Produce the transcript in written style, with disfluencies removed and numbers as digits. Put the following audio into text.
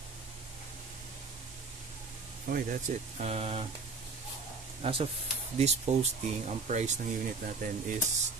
Okay, that's it. As of this posting, ang price ng unit natin is